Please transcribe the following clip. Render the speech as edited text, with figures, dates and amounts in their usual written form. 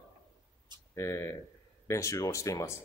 練習をしています。